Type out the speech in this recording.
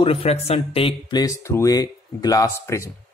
Refraction take place through a glass prism.